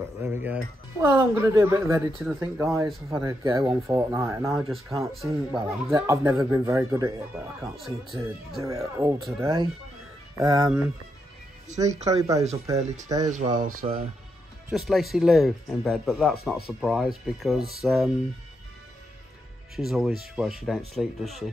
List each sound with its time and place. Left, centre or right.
0.0 s speech: centre
11.9 s speech: right
12.2 s speech: centre
13.3 s speech: right
14.7 s speech: centre
19.7 s speech: centre